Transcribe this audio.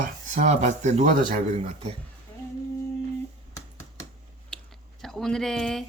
서아 봤을 때 누가 더 잘 그린 것 같아? 자, 오늘의.